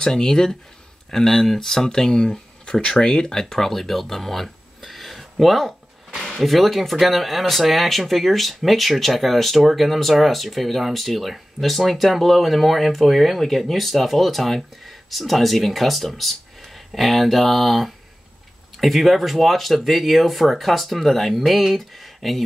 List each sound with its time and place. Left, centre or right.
0.0 s speech: centre